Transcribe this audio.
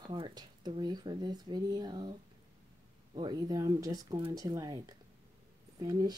Part 3 for this video, or either I'm just going to like finish.